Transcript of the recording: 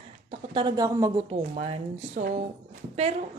Takot talaga ako magutuman. So, pero